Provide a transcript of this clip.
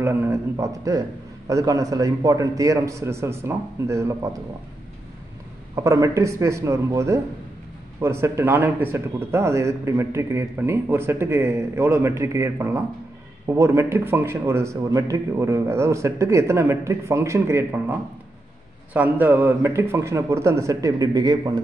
என்னதுன்னு பார்த்துட்டு அதுக்கான சில இம்பார்ட்டன்ட் தியரம்ஸ் ரிசல்ட்ஸ்லாம் இந்த இதில் பார்த்துக்குவோம். அப்புறம் மெட்ரிக் ஸ்பேஸ்னு வரும்போது ஒரு செட்டு நான் எம்டி செட்டு கொடுத்தா அது எதுக்கு இப்படி மெட்ரிக் க்ரியேட் பண்ணி ஒரு செட்டுக்கு எவ்வளோ மெட்ரிக் க்ரியேட் பண்ணலாம், ஒவ்வொரு மெட்ரிக் ஃபங்க்ஷன் ஒரு மெட்ரிக் ஒரு அதாவது ஒரு செட்டுக்கு எத்தனை matric function create பண்ணலாம், ஸோ அந்த மெட்ரிக் ஃபங்க்ஷனை பொறுத்து அந்த செட்டு எப்படி பிஹேவ் பண்ணுது.